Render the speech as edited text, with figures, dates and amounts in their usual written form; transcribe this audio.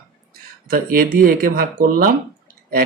অর্থাৎ এ দিয়ে একে ভাগ করলাম।